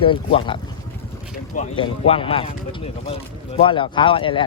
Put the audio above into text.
เดินกว้างครับ เดินกว้างมาก บ่แล้วขาอ่อนแอแล